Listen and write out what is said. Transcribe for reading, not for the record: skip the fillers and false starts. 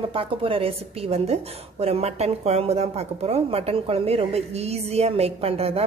நம்ம பார்க்க போகிற ரெசிபி வந்து ஒரு மட்டன் குழம்பு தான் பார்க்க போகிறோம். மட்டன் குழம்பே ரொம்ப ஈஸியாக மேக் பண்ணுறதா.